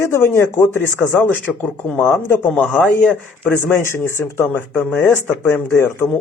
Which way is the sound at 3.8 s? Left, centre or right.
Left.